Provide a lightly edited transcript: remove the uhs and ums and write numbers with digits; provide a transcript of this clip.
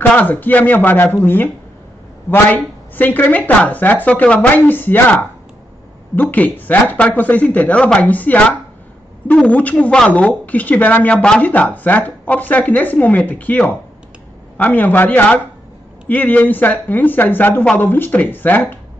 Caso aqui a minha variável linha vai ser incrementada, certo? Só que ela vai iniciar do que, certo? Para que vocês entendam, ela vai iniciar do último valor que estiver na minha base de dados, certo? Observe que nesse momento aqui, ó, a minha variável iria inicializar do valor 23, certo?